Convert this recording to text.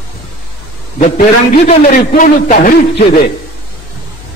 د پیرنګي د لرې کولو تحریک چې دی.